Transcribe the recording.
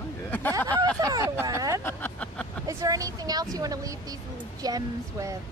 Yeah, that was how it went. Is there anything else you want to leave these little gems with?